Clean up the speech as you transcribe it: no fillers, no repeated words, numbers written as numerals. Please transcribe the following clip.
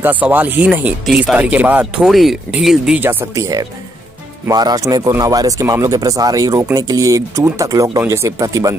का सवाल ही नहीं। 30 तारीख के बाद थोड़ी ढील दी जा सकती है। महाराष्ट्र में कोरोना वायरस के मामलों के प्रसार रोकने के लिए 1 जून तक लॉकडाउन जैसे प्रतिबंध।